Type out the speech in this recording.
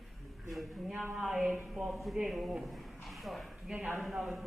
그 동양화의 기법 그대로 굉장히 아름다운.